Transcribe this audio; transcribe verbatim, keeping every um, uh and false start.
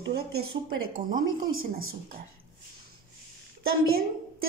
Que es súper económico y sin azúcar. También te